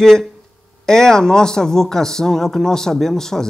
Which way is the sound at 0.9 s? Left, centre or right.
Centre.